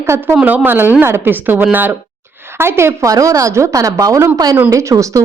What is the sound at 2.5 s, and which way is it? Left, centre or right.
Speech, right.